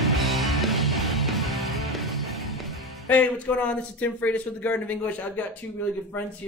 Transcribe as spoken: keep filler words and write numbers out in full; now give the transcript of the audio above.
Hey, what's going on? This is Tim Freitas with the Garden of English. I've got two really good friends here.